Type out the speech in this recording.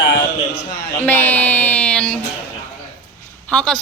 แม่น เฮาก็